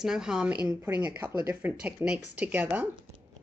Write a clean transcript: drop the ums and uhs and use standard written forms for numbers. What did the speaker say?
No harm in putting a couple of different techniques together.